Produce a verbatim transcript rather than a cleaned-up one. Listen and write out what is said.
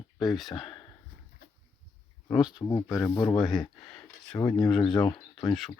Пився. Просто був перебор ваги. Сьогодні вже взяв тоньшу.